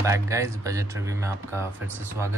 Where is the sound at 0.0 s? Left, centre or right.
Centre.